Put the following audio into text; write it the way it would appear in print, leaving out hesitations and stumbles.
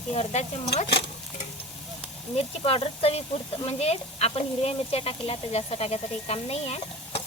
ही अर्धा चम्मच मिरची पावडर चवीपुरतं, म्हणजे आपण हिरव्या मिरच्या टाकल्या तर जास्त टाकायचं काही काम नाही आहे.